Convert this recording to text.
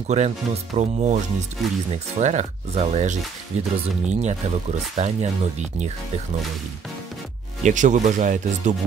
Конкурентноспроможність у різних сферах залежить від розуміння та використання новітніх технологій. Якщо ви бажаєте здобути